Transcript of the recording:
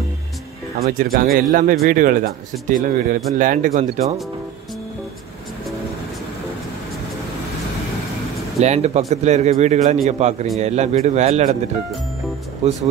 அமைச்சிருக்காங்க. எல்லாமே வீடுகள் தான், சுற்றிலும் வீடுகள். இப்போ லேண்டுக்கு வந்துட்டோம். லேண்டு பக்கத்தில் இருக்க வீடுகளை நீங்கள் பார்க்குறீங்க. எல்லா வீடும் வேலை நடந்துகிட்ருக்கு. புதுசு.